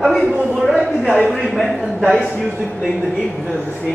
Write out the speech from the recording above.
अभी वो बोल रहा है कि the ivory meant and dice used in playing the game, which are the same.